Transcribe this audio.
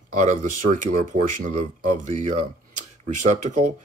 out of the circular portion of the receptacle.